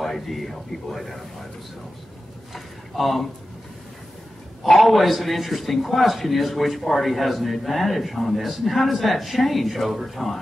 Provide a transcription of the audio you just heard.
ID, how people identify themselves? Always an interesting question is which party has an advantage on this, and how does that change over time?